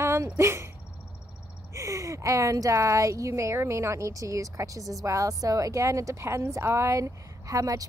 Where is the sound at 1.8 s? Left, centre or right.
Right.